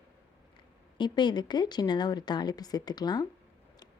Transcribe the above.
இப்போ இதுக்கு சின்னதாக ஒரு தாளிப்பு சேர்த்துக்கலாம்.